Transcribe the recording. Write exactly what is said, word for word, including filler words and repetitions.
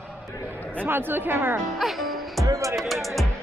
Smile to the camera. Everybody get.